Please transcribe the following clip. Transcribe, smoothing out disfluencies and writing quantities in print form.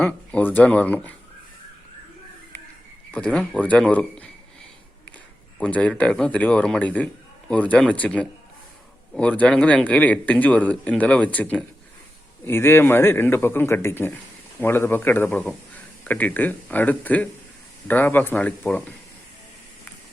ஒரு ஜான் வரணும். பார்த்தீங்கன்னா ஒரு ஜான் வரும். கொஞ்சம் இருட்டாக இருக்கும், தெளிவாக வர மாட்டேங்குது. ஒரு ஜான் வச்சுக்கோங்க. ஒரு ஜானுங்கிறது எங்கள் கையில் 8 இன்ச்சு வருது. இந்த அளவு வச்சுக்கோங்க. இதே மாதிரி ரெண்டு பக்கம் கட்டிக்குங்க, வலது பக்கம் இடது பக்கம் கட்டிட்டு அடுத்து ட்ரா பாக்ஸ் நாளைக்கு போகலாம்.